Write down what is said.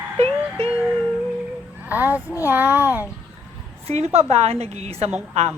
Ting ting! Ah, sino yan? Sino pa ba ang nag-iisa mong amo?